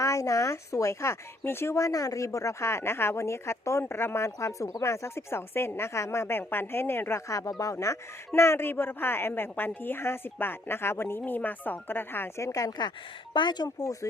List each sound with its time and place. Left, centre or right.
0.0 s speech: left
1.8 s speech: left
7.3 s speech: left
8.3 s speech: left
12.4 s speech: left
13.4 s speech: left